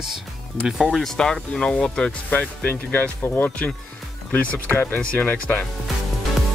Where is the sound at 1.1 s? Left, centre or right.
Centre.